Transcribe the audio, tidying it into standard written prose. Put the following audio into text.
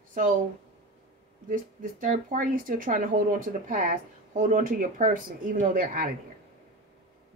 So this third party is still trying to hold on to the past, hold on to your person, even though they're out of there.